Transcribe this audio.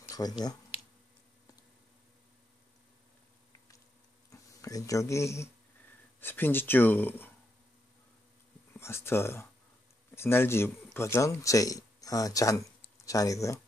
보이고요. 왼쪽이 스핀짓주 마스터 NRG 버전 J, 잔이고요.